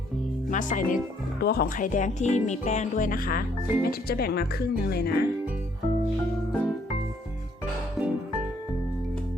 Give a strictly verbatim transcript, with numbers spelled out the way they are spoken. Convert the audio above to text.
มาใส่ในตัวของไข่แดงที่มีแป้งด้วยนะคะแม่ทิพย์จะแบ่งมาครึ่งนึงเลยนะ